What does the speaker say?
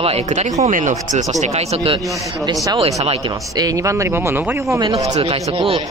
は下り方面の普通、そして快速列車をさばいています。2番乗り場も上り方面の普通快速を